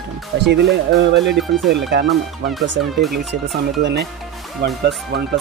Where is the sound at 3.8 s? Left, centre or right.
Right.